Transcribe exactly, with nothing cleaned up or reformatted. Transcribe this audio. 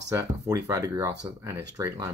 A forty-five degree offset, and a straight line.